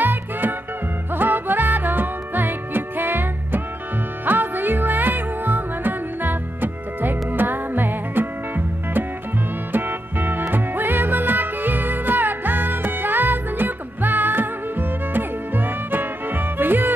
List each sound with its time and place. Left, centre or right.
0.0 s music: right